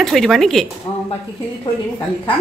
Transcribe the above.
থৈ দিবা নেকি? অঁ, বাকীখিনি থৈ দিম, কালি খাম।